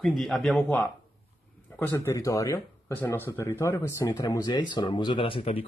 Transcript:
Quindi abbiamo qua, questo è il territorio, questo è il nostro territorio, questi sono i tre musei, sono il Museo della Seta di